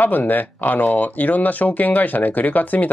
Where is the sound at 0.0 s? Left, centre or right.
Left.